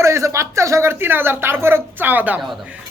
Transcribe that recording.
হয়েছে বাচ্চা সহকারে 3000, তারপরেও চাওয়া দাম। চাওয়া দাম।